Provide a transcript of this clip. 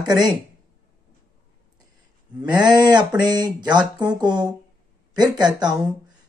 करें। मैं अपने जातकों को फिर कहता हूं,